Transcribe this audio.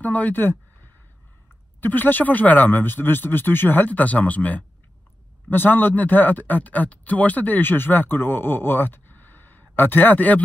Eiti. Tú behøvir slett ikki at forsvara meg, viss tú ikki heldur tað sama sum eg. Men sannleikin er tað, at tú veitst, at eg eri ikki svakur, og at tað, at eg